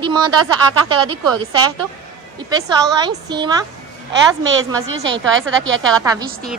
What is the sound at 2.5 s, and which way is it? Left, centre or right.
A woman's voice, centre.